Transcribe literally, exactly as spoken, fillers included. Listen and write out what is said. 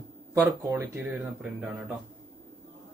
Super ക്വാളിറ്റിയിൽ വരുന്ന print ആണ് കേട്ടോ.